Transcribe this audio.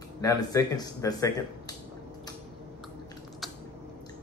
Now the second.